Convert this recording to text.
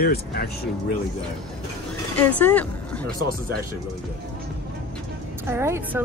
Here is actually really good. Is it? Their salsa is actually really good. All right, so